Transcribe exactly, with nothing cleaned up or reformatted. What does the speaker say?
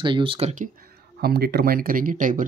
का यूज़ करके हम डिटरमाइन करेंगे डाइवर्जेंस।